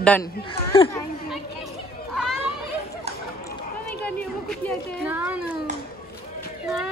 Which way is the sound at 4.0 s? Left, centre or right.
Centre.